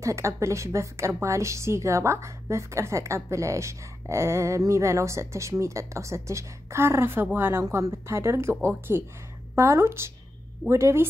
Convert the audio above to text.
ተቀብለሽ በፍቅር ባልሽ ሲገባ በፍቅር ተቀብለሽ የሚበላው ሰጥተሽ የሚጠጣው ሰጥተሽ ካረፈ በኋላ እንኳን ብታደርጊ okay። ባሎች ወደ ቤት።